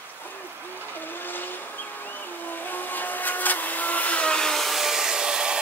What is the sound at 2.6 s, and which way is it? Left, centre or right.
Vacuum cleaner, left.